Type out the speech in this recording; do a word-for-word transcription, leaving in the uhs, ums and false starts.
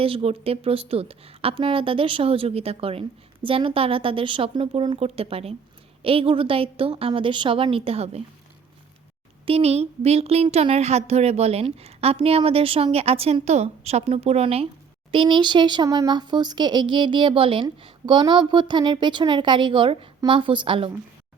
গড়তে প্রস্তুত, আপনারা তাদের সহযোগিতা করেন, যেন তারা তাদের স্বপ্ন পূরণ করতে পারে। এই গুরুদায়িত্ব আমাদের সবার নিতে হবে। তিনি বিল ক্লিনটনের হাত ধরে বলেন, আপনি আমাদের সঙ্গে আছেন তো স্বপ্ন পূরণে? তিনি সেই সময় মাহফুজকে এগিয়ে দিয়ে বলেন, গণঅভ্যুত্থানের পেছনের কারিগর মাহফুজ আলম।